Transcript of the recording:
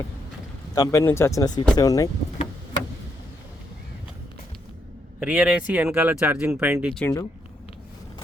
Company నుంచి వచ్చిన సీట్సే ఉన్నాయి. రియర్ ఏసీ, వెనకాల ఛార్జింగ్ పాయింట్ ఇచ్చిండు.